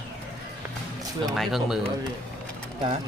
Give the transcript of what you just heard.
เครื่องไม้เครื่องมือ จ้ะ